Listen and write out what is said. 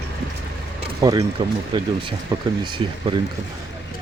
По рынкам мы пройдемся, по комиссии по рынкам.